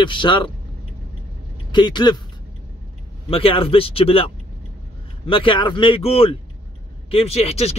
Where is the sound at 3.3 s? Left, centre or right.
Left.